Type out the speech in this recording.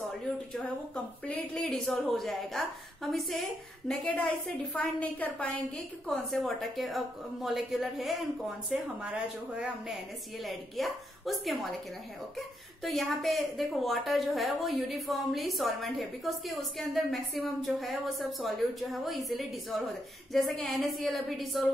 Solute जो है वो कंप्लीटली डिसॉल्व हो जाएगा। हम इसे नेकेड आई से डिफाइन नहीं कर पाएंगे कि कौन से वाटर के मॉलिक्यूलर है एंड कौन से हमारा जो है हमने NaCl add किया उसके मॉलिक्यूलर है। ओके, तो यहाँ पे देखो वाटर जो है वो यूनिफॉर्मली सॉल्वेंट है because कि उसके अंदर मैक्सिमम जो है वो सब सॉल्यूट जो है वो इजीली डिसॉल्व हो जाए। जैसे कि NaCl अभी डिसॉल्व।